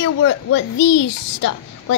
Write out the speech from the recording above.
What these stuff.